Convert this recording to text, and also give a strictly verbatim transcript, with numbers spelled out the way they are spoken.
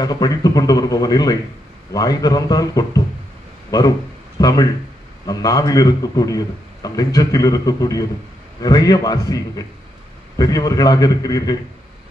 படித்துக் கொண்டு வருபவன் இல்லை. வாய் திறந்தால் கொட்டும் வரும். தமிழ் நம் நாவில் இருக்கக்கூடியது, நம் நெஞ்சத்தில் இருக்கக்கூடியது. நிறைய வாசியுங்கள். பெரியவர்களாக இருக்கிறீர்கள்.